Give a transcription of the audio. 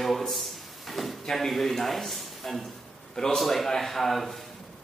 It can be really nice, but also like I have.